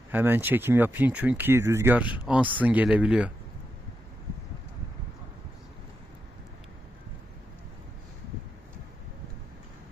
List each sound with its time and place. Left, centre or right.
0.1 s speech: centre